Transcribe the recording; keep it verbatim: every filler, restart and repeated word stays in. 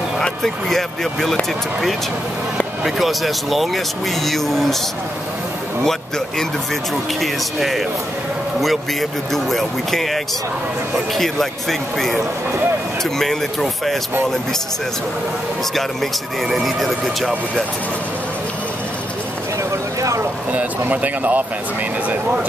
I think we have the ability to pitch because as long as we use what the individual kids have, we'll be able to do well. We can't ask a kid like Thigpen to mainly throw fastball and be successful. He's got to mix it in, and he did a good job with that today. And uh, just one more thing on the offense. I mean, is it